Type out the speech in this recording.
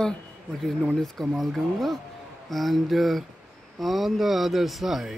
What is known as Kamal Ganga, and on the other side.